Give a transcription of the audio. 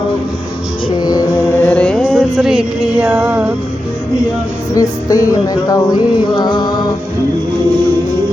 Через рік як цвістиме калина.